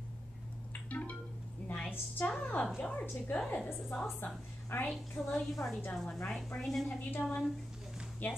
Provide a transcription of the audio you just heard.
Nice job. Y'all are too good. This is awesome. All right, Khalil, you've already done one, right? Brandon, have you done one? Yes.